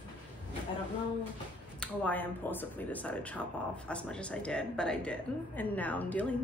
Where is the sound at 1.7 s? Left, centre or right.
Centre.